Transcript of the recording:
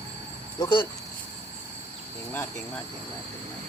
ลุกขึ้น เก่งมาก เก่งมาก เก่งมาก เก่งมาก